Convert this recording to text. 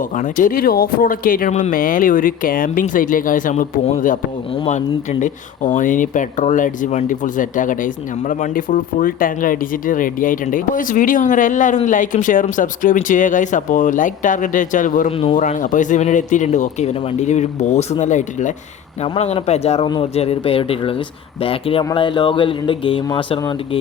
പോക്കാണ്. ചെറിയൊരു ഓഫ് റോഡൊക്കെ ആയിട്ട് നമ്മൾ മേലെ ഒരു ക്യാമ്പിംഗ് സൈറ്റിലേക്കാണ് നമ്മൾ പോകുന്നത്. അപ്പോൾ ഓൻ വന്നിട്ടുണ്ട്. ഓനിനി പെട്രോൾ അടിച്ച് വണ്ടി ഫുൾ സെറ്റ് ആക്കട്ടെ. നമ്മളെ വണ്ടി full full tank അടിച്ചിട്ട് റെഡി ആയിട്ടുണ്ട്. അപ്പോൾ വീഡിയോ കാണുന്നവരെ എല്ലാവരും ലൈക്കും ഷെയറും സബ്സ്ക്രൈബും ചെയ്യുക ഗൈസ്. അപ്പോൾ ലൈക്ക് ടാർഗറ്റ് വെച്ചാൽ വെറും 100 ആണ്. അപ്പോൾ ഇവനോട് എത്തിയിട്ടുണ്ട്. ഓക്കെ, ഇവന്റെ വണ്ടിയിൽ ഒരു ബോസ് എന്നല്ല ഇട്ടിട്ടുള്ളത്. നമ്മളങ്ങനെ പെജാറോ എന്ന് പറഞ്ഞ ചെറിയൊരു പേരിട്ടിട്ടുള്ളത്. ബാക്കിൽ നമ്മളെ ലോഗോയിലുണ്ട് ഗെയിം മാസ്റ്റർ എന്ന് പറഞ്ഞിട്ട്.